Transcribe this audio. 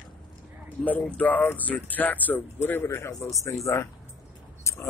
Metal dogs or cats or whatever the hell those things are.